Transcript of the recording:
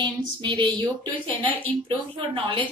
Friends, मेरे YouTube channel improve your knowledge.